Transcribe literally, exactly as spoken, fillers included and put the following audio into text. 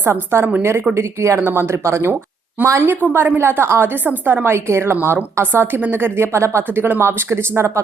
സംസ്ഥാനം മുന്നേറിക്കൊണ്ടിരിക്കുകയാണെന്ന് മന്ത്രി പറഞ്ഞു. മാലിന്യക്കൂമ്പാരമില്ലാത്ത ആദ്യ സംസ്ഥാനമായി കേരളം മാറും. അസാധ്യമെന്ന് കരുതിയ പല പദ്ധതികളും ആവിഷ്കരിച്ച് നടപ്പാക്കാൻ.